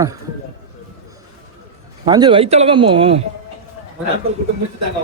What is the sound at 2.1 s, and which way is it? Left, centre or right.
Speech, centre.